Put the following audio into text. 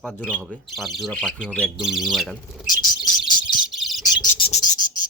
5 জোড়া হবে, 5 জোড়া পাখি হবে একদম নিউ অ্যাডাল্ট।